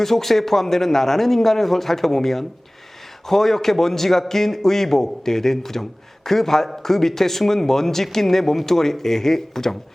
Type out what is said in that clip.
속세에 포함되는 나라는 인간을 살펴보면 허옇게 먼지가 낀 의복, 대된 부정. 그 밑에 숨은 먼지 낀 내 몸뚱아리, 에헤, 부정.